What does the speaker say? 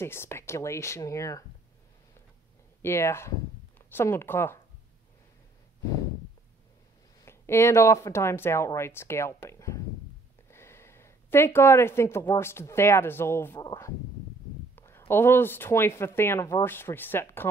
Say speculation here. Yeah, some would call. And oftentimes outright scalping. Thank God I think the worst of that is over. Although this 25th anniversary set